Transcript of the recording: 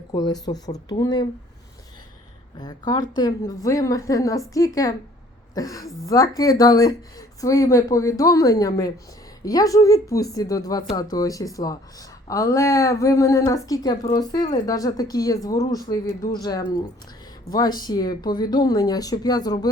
Колесо фортуни. Карти. Ви мене наскільки закидали своїми повідомленнями. Я ж у відпустці до 20 числа. Але ви мене наскільки просили, навіть такі є зворушливі дуже ваші повідомлення, щоб я зробила.